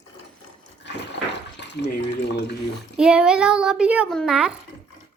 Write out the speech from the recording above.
Meyveli olabiliyor. Meyveli olabiliyor bunlar.